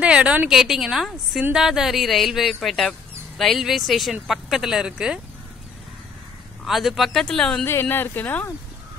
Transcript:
இந்த இடம்னு கேட்டிங்கன்னா சிந்தாதிரி ரயில்வே ஸ்டேஷன் பக்கத்தில் இருக்கு. அது பக்கத்தில் வந்து என்ன இருக்குன்னா